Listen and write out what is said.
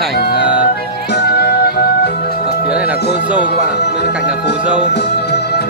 Ảnh ở phía này là cô dâu các bạn ạ, bên cạnh là phù dâu.